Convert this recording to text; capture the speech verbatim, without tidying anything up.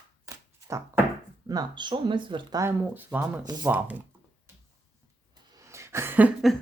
Так, на що ми звертаємо з вами увагу?